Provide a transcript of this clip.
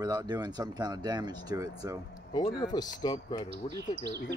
Without doing some kind of damage to it. So I wonder if a stump grinder, what do you think? You think